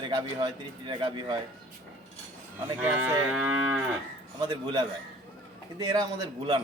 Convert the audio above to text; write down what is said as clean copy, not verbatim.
গাভী হয়, 30 লিটার গাভী হয়। অনেকে আছে আমাদের ভুলা যায়, কিন্তু এরা আমাদের ভুলা।